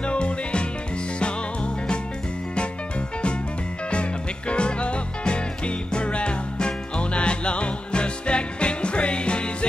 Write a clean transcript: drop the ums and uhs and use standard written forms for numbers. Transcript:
Oldie song. I pick her up and keep her out all night long, just acting crazy.